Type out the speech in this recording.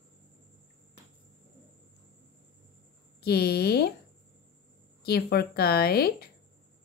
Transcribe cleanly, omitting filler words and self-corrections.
K, K for kite.